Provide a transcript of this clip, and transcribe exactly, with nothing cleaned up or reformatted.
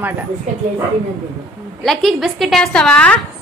లక్కీకి biscuit వేస్తావా?